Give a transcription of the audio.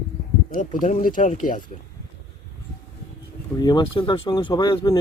দাদা, প্রধানমন্ত্রী ছাড়া আর কে আসবেন? পিএম আসছেন, তার সঙ্গে সবাই আসবেন।